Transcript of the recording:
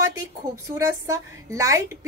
बहुत ही खूबसूरत सा लाइट।